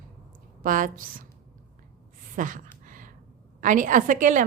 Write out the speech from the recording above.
पाच, सहा. आणि असं केलं.